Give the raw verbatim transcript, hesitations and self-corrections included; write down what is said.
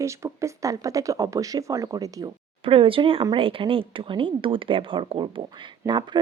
Facebook page তালপাতাকে অবশ্যই follow করে দিও। প্রয়োজনে আমরা এখানে একটুখানি দুধ ব্যবহার করব, না।